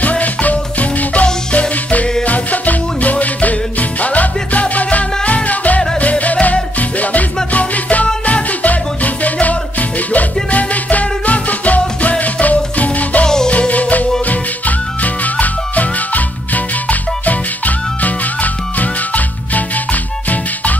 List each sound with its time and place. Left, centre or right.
0.0 s music: left
15.2 s music: left